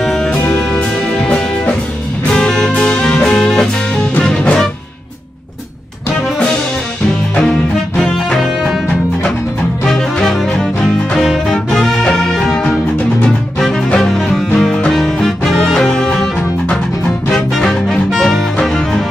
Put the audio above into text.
(no speech)